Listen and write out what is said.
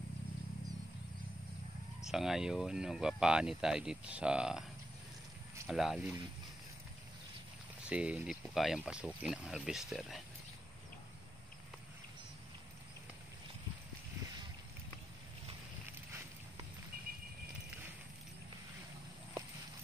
Sa ngayon, magpapaani tayo dito sa malalim kasi hindi po kayang pasukin ng harvester.